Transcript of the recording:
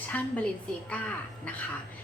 ชัน Balenciaga นะคะ